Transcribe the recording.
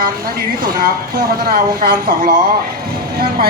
ให้ดีที่สุดนะครับ เพื่อพัฒนาวงการสองล้อให้ไป